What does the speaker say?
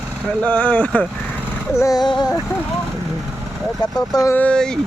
Hello. Hello. Katutoy.